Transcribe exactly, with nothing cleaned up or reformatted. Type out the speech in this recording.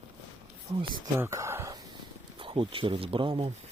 Ось так. Вход через браму.